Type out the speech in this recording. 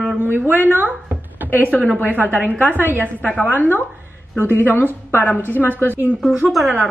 Olor muy bueno. Esto que no puede faltar en casa y ya se está acabando. Lo utilizamos para muchísimas cosas, incluso para la